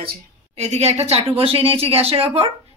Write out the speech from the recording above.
এদিকে একটা চাটু বসিয়ে নিয়েছি গ্যাসের ওপর।